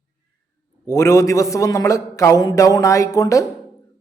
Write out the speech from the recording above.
ഓരോ ദിവസവും നമ്മൾ കൗണ്ട് ഡൗൺ ആയിക്കൊണ്ട്.